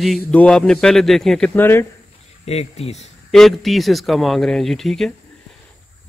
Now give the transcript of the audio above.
जी दो आपने पहले देखे हैं, कितना रेट? 1.30। 1.30 इसका मांग रहे हैं जी, ठीक है।